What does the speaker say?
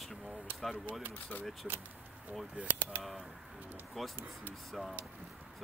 Ovu staru godinu sa večerom ovdje u Kosnici sa